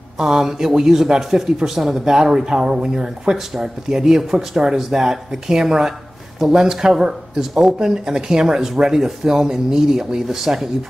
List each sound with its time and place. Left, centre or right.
0.2 s a man's voice: centre